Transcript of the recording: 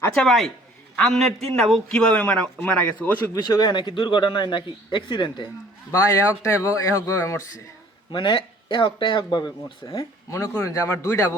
আচ্ছা ভাই, আমনের তিনটা বউ কিভাবে মারা মারা গেছে? অসুখ বিসুখ হয়ে নাকি দুর্ঘটনায় নাকি অ্যাক্সিডেন্টে? ভাই, একটা একক ভাবে মরছে। মানে একটা এক ভাবে মরছে, হ্যাঁ। মনে করুন যে আমার দুইটা বউ।